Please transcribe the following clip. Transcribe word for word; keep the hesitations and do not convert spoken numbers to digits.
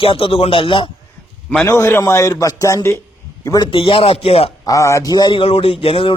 ക്കാത്തത് കൊണ്ടല്ല, മനോഹരമായ ഒരു ബസ് സ്റ്റാൻഡ് ഇവിടെ തയ്യാറാക്കിയ ആ അധികാരികളോട്, ജനതയോട്.